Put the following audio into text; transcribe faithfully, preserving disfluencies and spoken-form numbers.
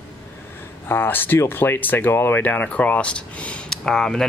Uh, steel plates that go all the way down across. Um, and then